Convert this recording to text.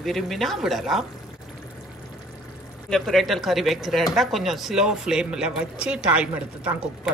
விரும்பினா விடலாம். இந்த பிரட்டல் கறி வைக்கிறேன்டா கொஞ்சம் ஸ்லோ ஃப்ளேமில் வச்சு டைம் எடுத்து தான் குக்.